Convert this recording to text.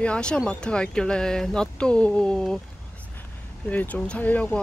아시아마트가 있길래 낫또를 좀 사려고.